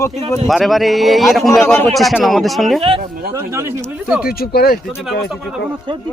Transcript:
বারে বারে এরকম ব্যবহার করছিস কেন আমাদের সঙ্গে? তুই চুপ করে।